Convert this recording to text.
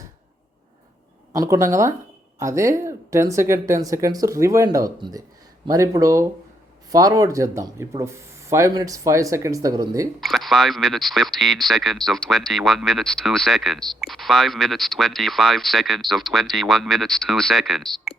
అనుకున్నాం కదా, అదే 10 second 10 seconds rewind అవుతుంది. మరి ఇప్పుడు ఫార్వర్డ్ చేద్దాం. ఇప్పుడు 5 minutes 5 seconds దగ్గర ఉంది. 5 minutes 15 seconds of 21 minutes 2 seconds. 5 minutes 25 seconds of 21 minutes 2 seconds.